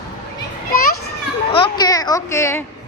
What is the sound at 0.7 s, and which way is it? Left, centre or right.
Children playing, left.